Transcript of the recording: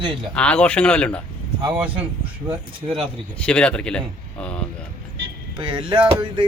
ഇല്ല. ആഘോഷങ്ങൾ വല്ലതും ഉണ്ടോ? ആഘോഷം ശിവരാത്രിക്ക്. ശിവരാത്രിക്കല്ലേ? ഓ. ഇപ്പൊ എല്ലാ ഇത്.